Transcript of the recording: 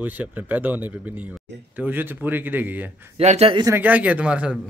खुश अपने पैदा होने पे भी नहीं हुई। तो वो जो पूरी किधर गई है यार? इसने क्या किया तुम्हारे साथ?